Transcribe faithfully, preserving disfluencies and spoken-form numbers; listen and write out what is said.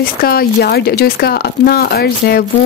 इसका यार्ड, जो इसका अपना अर्ज़ है, वो।